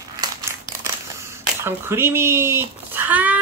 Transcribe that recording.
참 그림이.